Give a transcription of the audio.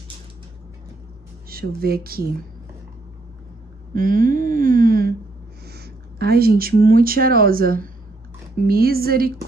Deixa eu ver aqui. Ai, gente, muito cheirosa. Misericórdia.